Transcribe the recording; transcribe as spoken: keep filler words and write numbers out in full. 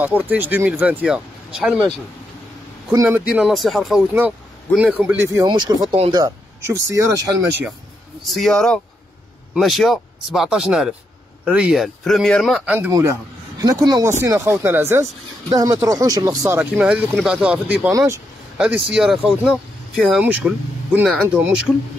Sportage ألفين وواحد وعشرين شحال ماشي؟ كنا مدينا نصيحة لخوتنا، قلنا لكم باللي فيها مشكل في ال tendeur. شوف السيارة شحال ماشية، السيارة ماشية سبعطاش ألف ريال première main عند مولاها. حنا كنا وصينا خوتنا العزاز باه ما تروحوش للخساره كيما هذه، دوك نبعثوها في ال dépannage. هذه السيارة خوتنا فيها مشكل، قلنا عندهم مشكل.